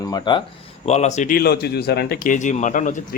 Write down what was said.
అనమాట. వాళ్ళ సిటీలో వచ్చి చూసారంటే కేజీ మటన్ వచ్చి